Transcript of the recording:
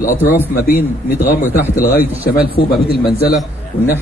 الأطراف ما بين ميت غمر تحت لغاية الشمال فوق، ما بين المنزلة والناحية.